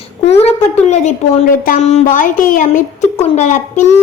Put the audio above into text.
கூறப்பட்டுள்ளதை போன்று தம் வாழ்க்கையை அமைத்துக் கொண்டால்.